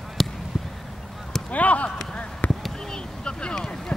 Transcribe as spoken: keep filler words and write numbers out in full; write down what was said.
뭐야?